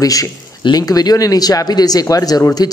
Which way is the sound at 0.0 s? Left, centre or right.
Left.